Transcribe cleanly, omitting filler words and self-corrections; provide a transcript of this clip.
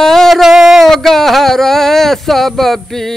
रोग हरै सब।